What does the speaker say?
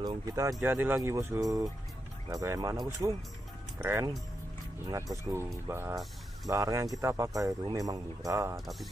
Balung kita jadi lagi bosku. Bagaimana bosku? Keren. Ingat bosku, barang yang kita pakai itu memang murah, tapi.